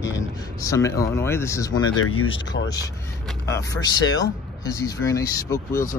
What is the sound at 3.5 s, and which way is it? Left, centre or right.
Speech, centre.